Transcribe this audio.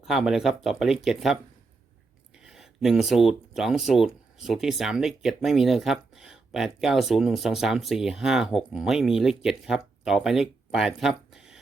ข้ามไปเลยครับ ต่อไปเลข7ครับ1สูตร2สูตร สูตรที่3เลข7ไม่มีเลยครับ8 9 0 1 2 3 4 5 6ไม่มีเลข7ครับ ต่อไปเลข8ครับ